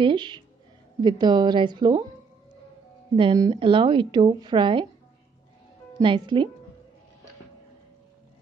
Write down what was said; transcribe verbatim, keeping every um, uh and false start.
Fish with the rice flour, then allow it to fry nicely.